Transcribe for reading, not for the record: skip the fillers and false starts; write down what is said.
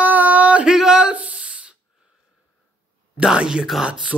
Eagles! Dai, cazzo!